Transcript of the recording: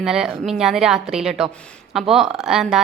ഇന്നലെ മിഞ്ഞാന്ന് രാത്രിയിൽ കേട്ടോ. അപ്പോൾ എന്താ.